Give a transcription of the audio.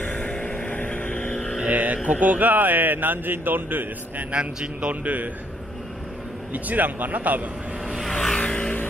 ここが、南京東路ですね。南京東路。一段かな、多分。